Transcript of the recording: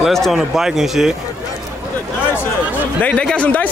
Lester on the bike and shit. They got some dice.